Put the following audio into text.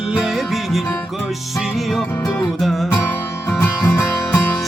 비길 것이 없도다.